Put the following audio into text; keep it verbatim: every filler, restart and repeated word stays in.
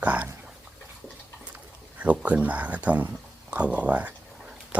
การ ลุกขึ้นมาก็ต้องเขาบอกว่า